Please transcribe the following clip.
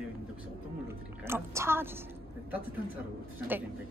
있는데 혹시 어떤 걸로 드릴까요? 차 주세요. 네, 따뜻한 차로 두 잔 네. 드리면.